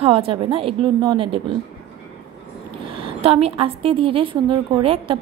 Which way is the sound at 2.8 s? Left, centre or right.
Right.